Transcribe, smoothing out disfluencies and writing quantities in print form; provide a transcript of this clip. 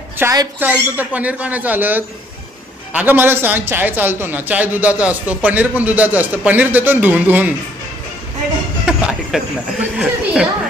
चाय चालतो तर पनीर का नाही चालत? अगं मला सांग, चाय चालतो ना, चाय दुधाचा असतो, पनीर पण दुधाचं असतं. पनीर देतो ना धुवून धुवून. ऐकत नाही.